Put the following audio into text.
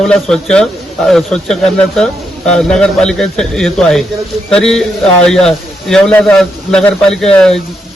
येवला स्वच्छ करण्याचं नगरपालिकेचा हेतू आहे. तरी येवला नगरपालिका.